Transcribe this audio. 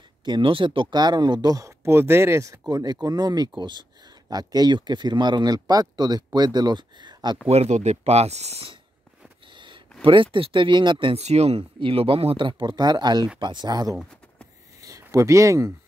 Que no se tocaron los dos poderes económicos, aquellos que firmaron el pacto después de los acuerdos de paz. Preste usted bien atención y lo vamos a transportar al pasado. Pues bien.